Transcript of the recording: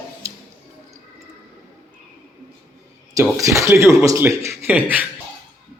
ते बघ, ते खाली घेऊन बसले.